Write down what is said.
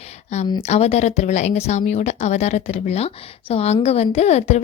அவதார திருவிழா, எங்கள் சாமியோட அவதார திருவிழா. ஸோ அங்கே வந்து.